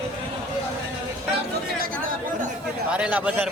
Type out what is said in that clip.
કારેલા બજાર.